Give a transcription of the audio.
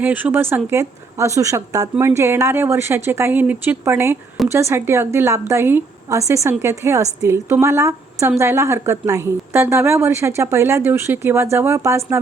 हे शुभ संकेत असू शकतात. म्हणजे येणाऱ्या वर्षाचे काही निश्चितपणे तुमच्यासाठी अगदी लाभदायी असे संकेत हे असतील, तुम्हाला समजायला हरकत नाही. तर नव्या वर्षाच्या पहिल्या दिवशी किंवा जवळपास.